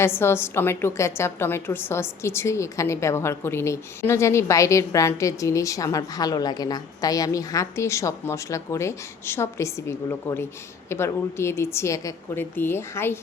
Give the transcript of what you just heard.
Sauce, tomato ketchup, টমেটোর sauce কিছুই এখানে ব্যবহার করিনি। কেন জানি বাইরের ব্র্যান্ডের জিনিস আমার ভালো লাগে না, তাই আমি হাতে সব মশলা করে সব রেসিপিগুলো করি। এবার উল্টিয়ে দিচ্ছি এক এক করে দিয়ে হাই।